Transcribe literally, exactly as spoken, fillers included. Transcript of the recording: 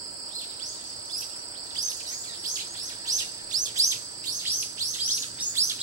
(no speech)